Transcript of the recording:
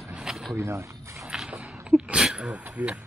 Original. Oh, hier.